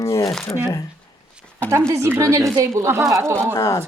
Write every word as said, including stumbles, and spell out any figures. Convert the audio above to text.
Ні, то вже. А там, де зібрання людей було багато. А,